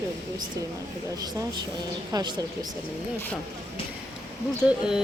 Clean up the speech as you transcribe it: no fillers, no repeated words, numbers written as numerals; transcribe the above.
Şöyle göstereyim arkadaşlar. Karşı tarafı göstereyim değil mi? Tamam. Burada.